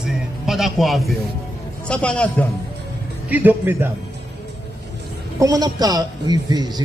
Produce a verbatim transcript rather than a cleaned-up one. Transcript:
M pa dakò avè w. Sa pa ladan l. Kidonk, medam, kòman n ap ka rive?